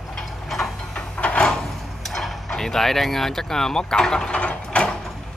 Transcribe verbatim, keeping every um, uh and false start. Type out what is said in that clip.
Hiện tại đang chắc móc cọc á.